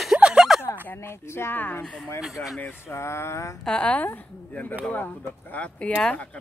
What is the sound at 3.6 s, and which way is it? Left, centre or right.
A man's voice, centre.